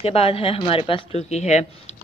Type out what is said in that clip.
इसके बाद है हमारे पास जो कि है।